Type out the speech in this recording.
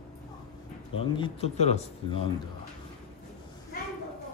ランギットテラスってなんだ？